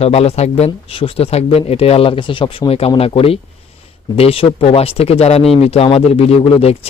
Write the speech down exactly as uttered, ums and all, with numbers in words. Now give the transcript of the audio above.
সবাই ভালো থাকবেন, সুস্থ থাকবেন, এটাই আল্লাহর কাছে সবসময় কামনা করি। দেশ ও প্রবাস থেকে যারা নিয়মিত আমাদের ভিডিওগুলো দেখছেন।